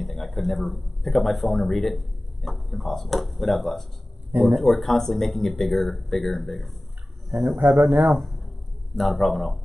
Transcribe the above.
I could never pick up my phone and read it. Impossible without glasses. Or constantly making it bigger, bigger, and bigger. And how about now? Not a problem at all.